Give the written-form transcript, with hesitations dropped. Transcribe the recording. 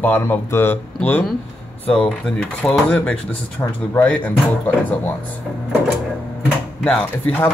Bottom of the blue. So then you close it, make sure this is turned to the right, and both buttons at once. Now, if you have